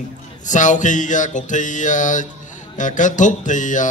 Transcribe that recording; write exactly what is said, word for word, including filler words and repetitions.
Sau khi cuộc thi kết thúc thì.